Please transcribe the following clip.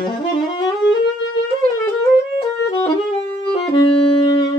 (no speech)